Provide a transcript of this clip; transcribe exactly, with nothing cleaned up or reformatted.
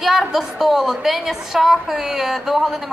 Більярд до столу, теніс, шахи до Галини.